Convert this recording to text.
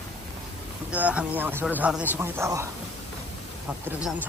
हामी यहाँबाट झर्दैछौँ यता हो, घरतिर जान्छौँ।